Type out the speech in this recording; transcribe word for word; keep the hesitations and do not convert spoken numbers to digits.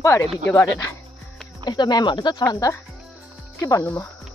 पो अरे भिडियो गरेर। यस्तो म्यामहरू त छ नि त, के भन्नु म।